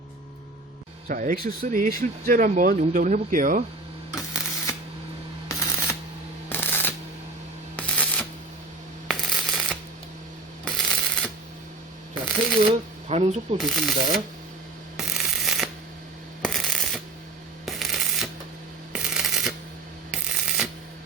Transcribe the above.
자, X3 실제로 한번 용접을 해볼게요. 자, 태그 반응 속도 좋습니다.